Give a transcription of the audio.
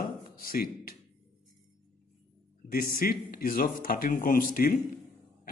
Seat. This seat is of 13 chrome steel.